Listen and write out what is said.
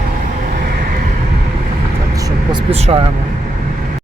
Так що поспішаємо.